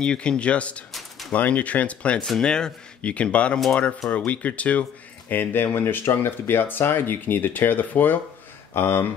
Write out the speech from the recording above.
You can just line your transplants in there. You can bottom water for a week or two, and then when they're strong enough to be outside, you can either tear the foil.